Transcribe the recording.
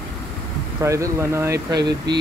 Private Lanai, Private B,